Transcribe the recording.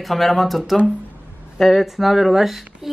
Kameraman tuttum. Evet, ne haber Ulaş?